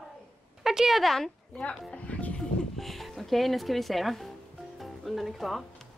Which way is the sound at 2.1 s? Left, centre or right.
Left.